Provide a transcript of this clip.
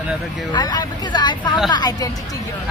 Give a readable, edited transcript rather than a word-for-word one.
Because I found my identity here.